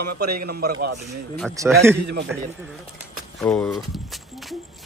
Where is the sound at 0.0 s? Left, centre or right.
Right.